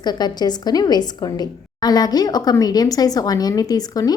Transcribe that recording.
Cut చేసుకొని వేసుకోండి. అలాగే ఒక మీడియం సైజ్ ఆనియన్ని తీసుకొని.